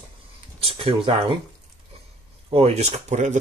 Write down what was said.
to cool down, or you just could put it at the